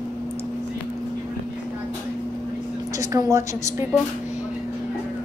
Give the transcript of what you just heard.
Just gonna watch and speedball.